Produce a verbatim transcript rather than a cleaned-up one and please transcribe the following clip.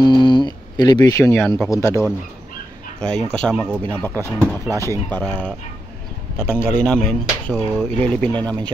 Elevation yan papunta doon. Kaya yung kasama ko binabaklas ng mga flashing para tatanggalin namin. So ililibin na namin siya.